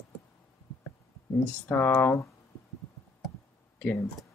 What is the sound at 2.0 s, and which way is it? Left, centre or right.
Speech, left.